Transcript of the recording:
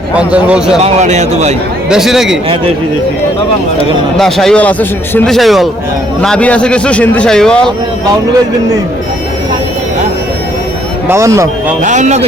50 বলছেন। বাংলা নিয়ে তো ভাই। দেশি নাকি? হ্যাঁ, দেশি দেশি। না, শাহিওয়াল আছে, সিন্ধি শাহিওয়াল। নাভি আছে কিছু, সিন্ধি শাহিওয়াল। 52 বেচবেন নি? 52।